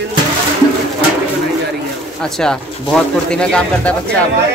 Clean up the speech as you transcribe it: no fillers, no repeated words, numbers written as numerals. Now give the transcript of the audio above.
अच्छा, बहुत फुर्ती में काम करता है बच्चा आपका।